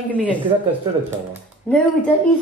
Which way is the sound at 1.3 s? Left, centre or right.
Centre.